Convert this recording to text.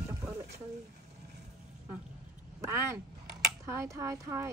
ចង់ផ្អើលឈើបានថយថយថយ។